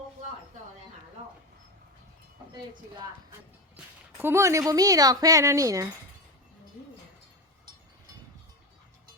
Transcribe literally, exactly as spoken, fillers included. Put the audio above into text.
หกร้อยต่อเลยหาร้อย เต้เชื่อ คู่มือนี่บ่มีดอกแพร่นั่นนี่นะ